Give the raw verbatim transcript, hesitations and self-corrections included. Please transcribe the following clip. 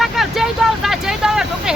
যেই দল যায়, যেই দলে ঢোকে।